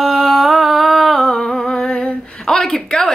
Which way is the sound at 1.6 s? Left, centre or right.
Left.